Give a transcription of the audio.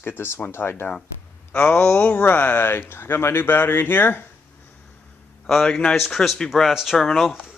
Get this one tied down. Alright, I got my new battery in here. Nice crispy brass terminal.